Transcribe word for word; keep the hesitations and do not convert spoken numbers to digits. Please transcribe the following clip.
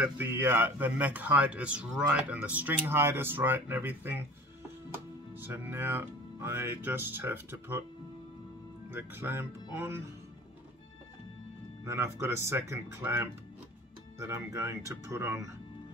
That the, uh, the neck height is right and the string height is right and everything. So now I just have to put the clamp on. And then I've got a second clamp that I'm going to put on.